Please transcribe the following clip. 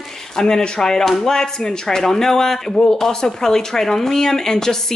I'm gonna try it on Lex. I'm gonna try it on Noah. We'll also probably try it on Liam and just see